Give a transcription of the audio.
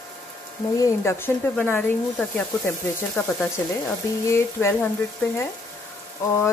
मैं ये इंडक्शन पे बना रही हूँ ताकि आपको टेम्परेचर का पता चले। अभी ये 1200 पे है और।